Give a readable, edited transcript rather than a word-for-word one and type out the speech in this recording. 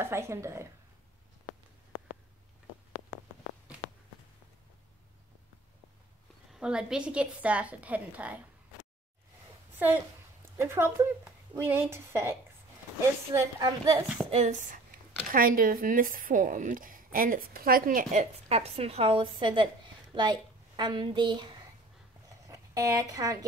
If I can do. Well, I'd better get started, hadn't I? So, the problem we need to fix is that this is kind of misformed, and it's plugging it up some holes so that, like, the air can't get.